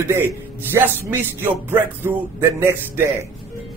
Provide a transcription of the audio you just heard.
Today, just missed your breakthrough the next day.